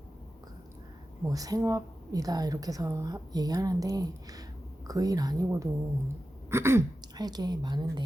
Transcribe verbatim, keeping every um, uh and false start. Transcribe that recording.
그 뭐 생업이다 이렇게 해서 얘기하는데 그 일 아니고도 할 게 많은데.